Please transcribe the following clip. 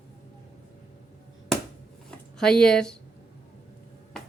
Hayır.